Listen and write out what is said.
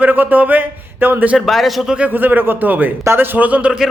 বের করতে হবে, তেমন দেশের বাইরের শত্রুকে খুঁজে বের করতে হবে, তাদের ষড়যন্ত্রকে।